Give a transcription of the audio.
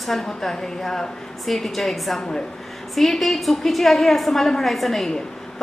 नुकसान होत आहे ह्या CETच्या एक्झाममुळे. CET चुकीची आहे असं मला म्हणायचं नाही आहे.